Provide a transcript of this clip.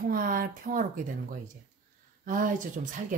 평화롭게 되는 거야, 이제. 아, 이제 좀 살겠.